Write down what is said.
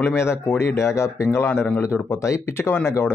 మీద కోడి, డేగ, పింగళ అనే రంగులు తోడిపోతాయి. పిచ్చుకవన్న గౌడ.